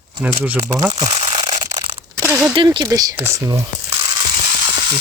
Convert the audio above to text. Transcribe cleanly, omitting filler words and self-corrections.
Не дуже багато. 3 годинки десь. Десь, ну.